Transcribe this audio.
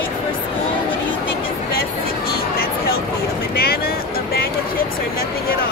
For school, what do you think is best to eat that's healthy? A banana, a bag of chips, or nothing at all?